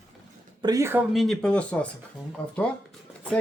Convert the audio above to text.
Приїхав міні-пилососик в авто. Це